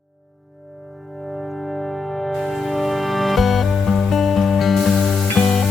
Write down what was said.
(no speech)